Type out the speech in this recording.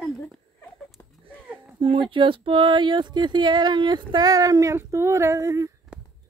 Muchos pollos quisieran estar a mi altura.